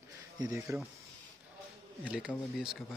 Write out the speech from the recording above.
ये देख रहे हो, ये लिखा हुआ भी इसके ऊपर।